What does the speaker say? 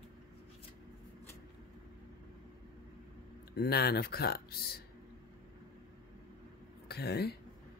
Nine of Cups. Okay.